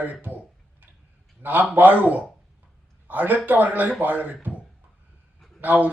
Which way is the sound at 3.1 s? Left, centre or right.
Right.